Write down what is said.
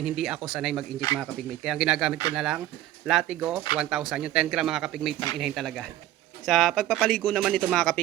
Hindi ako sanay mag-inject, mga kapigmate. Kaya ang ginagamit ko na lang, Latigo 1000, yung 10 gram, mga kapigmate, pang inahin talaga. Sa pagpapaligo naman ito, mga kapigmate,